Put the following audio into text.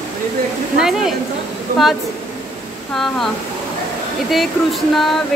नाही नाही, पाच. हां, इथे कृष्णा.